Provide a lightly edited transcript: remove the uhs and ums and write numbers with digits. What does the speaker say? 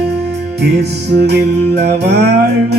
இயேசுவில்லா வாழ்வு.